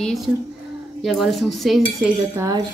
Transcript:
E agora são 6:06 da tarde.